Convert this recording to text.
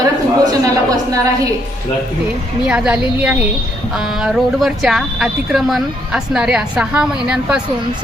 परत उपोषणाला बसणार आहे. ते मी आज आलेली आहे रोडवरच्या अतिक्रमण असणाऱ्या 6 महिन्यांपासून.